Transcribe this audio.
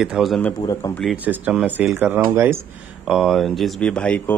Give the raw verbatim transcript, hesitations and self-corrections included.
Thousand में पूरा complete system मैं सेल कर रहा हूँ गाइस। और जिस भी भाई को।